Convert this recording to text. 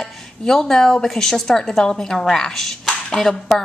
You'll know because she'll start developing a rash and it'll burn.